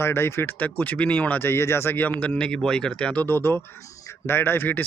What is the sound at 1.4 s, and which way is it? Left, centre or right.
Speech, left.